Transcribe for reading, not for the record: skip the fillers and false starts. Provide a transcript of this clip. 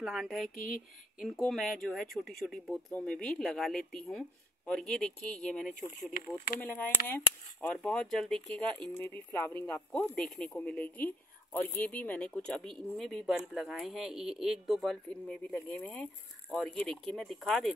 Plant है कि इनको मैं जो है छोटी छोटी बोतलों में भी लगा लेती हूँ। और ये देखिए, ये मैंने छोटी छोटी बोतलों में लगाए हैं और बहुत जल्द देखिएगा इनमें भी फ्लावरिंग आपको देखने को मिलेगी। और ये भी मैंने कुछ अभी इनमें भी बल्ब लगाए हैं, ये एक दो बल्ब इनमें भी लगे हुए हैं। और ये देखिए मैं दिखा देती।